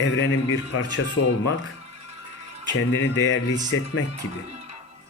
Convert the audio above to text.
Evrenin bir parçası olmak, kendini değerli hissetmek gibi.